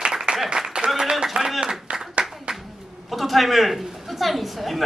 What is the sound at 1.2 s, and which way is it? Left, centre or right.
Clapping, centre.